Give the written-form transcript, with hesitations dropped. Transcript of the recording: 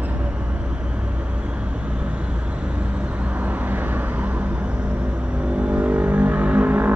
(no speech)